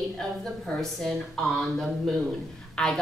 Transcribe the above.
Of the person on the moon. I